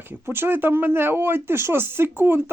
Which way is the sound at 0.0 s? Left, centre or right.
Right.